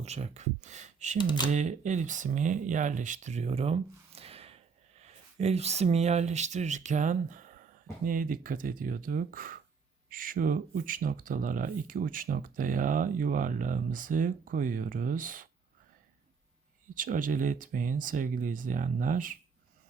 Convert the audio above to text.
Olacak. Şimdi elipsimi yerleştiriyorum. Elipsimi yerleştirirken neye dikkat ediyorduk? Şu uç noktalara, iki uç noktaya yuvarlağımızı koyuyoruz. Hiç acele etmeyin sevgili izleyenler.